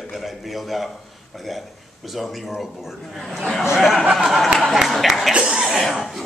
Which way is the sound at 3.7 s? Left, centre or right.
Centre.